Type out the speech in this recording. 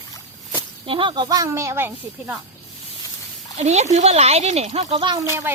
ในห้องก็ว่างแม่ไว้จังซี่พี่น้อง อันนี้ถือว่าหลายเด้เนี่ยห้องก็ว่างแม่ไว้